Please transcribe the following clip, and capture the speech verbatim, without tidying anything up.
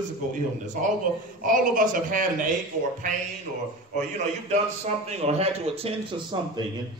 Physical illness. All of, all of us have had an ache or a pain or, or you know, you've done something or had to attend to something. And,